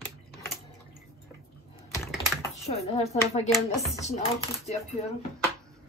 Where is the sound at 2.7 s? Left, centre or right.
Centre.